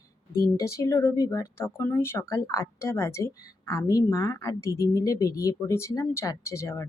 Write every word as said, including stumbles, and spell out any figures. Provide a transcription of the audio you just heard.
দিনটা ছিল রবিবার, তখন ওই সকাল আটটা বাজে। আমি, মা আর দিদি মিলে বেরিয়ে পড়েছিলাম চার্চে যাওয়ার।